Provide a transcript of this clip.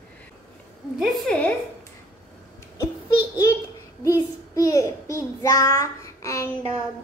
This is, if we eat this pizza and